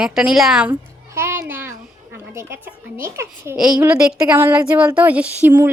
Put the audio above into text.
একটা নিলাম। হ্যাঁ নাও, আমাদের কাছে অনেক আছে। এইগুলো দেখতে কেমন লাগছে বলতো? ওই যে শিমুল।